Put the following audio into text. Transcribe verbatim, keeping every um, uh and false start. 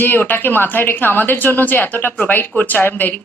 যে ওটাকে মাথায় রেখে আমাদের জন্য যে এতটা প্রোভাইড করছে, I am very.